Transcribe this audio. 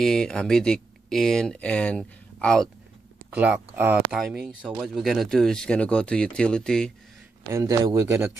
MIDI in and out clock timing. So what we're gonna do is gonna go to utility, and then we're gonna